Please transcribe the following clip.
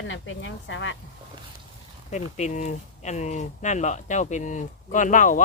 น่ะเป็นหยังสวัส เพิ่นเป็นอันนั่นบ่เจ้าเป็นก้อนเบ้าบ่